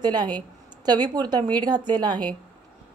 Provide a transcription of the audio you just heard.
आहे. चवीपुरतं मीठ घातलेलं आहे.